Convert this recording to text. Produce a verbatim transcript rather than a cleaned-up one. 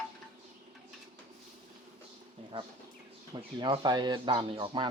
นี่ครับ เมื่อกี้เราใส่ด้านนี้ออกมา